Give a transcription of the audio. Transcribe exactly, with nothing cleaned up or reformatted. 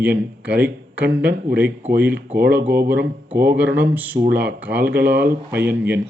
என்? கறைக்கண்டன் உறைகோயில் கோள கோபுரம் கோகரணம் சூழாக் கால்களால் பயன் என்?